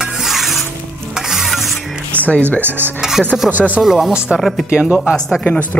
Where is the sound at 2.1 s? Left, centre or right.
Left.